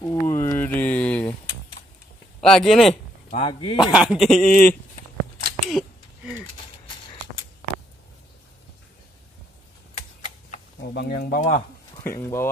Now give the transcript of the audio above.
Widih. Lagi nih. Lagi. Lagi. Oh, bang yang bawah. Yang bawah.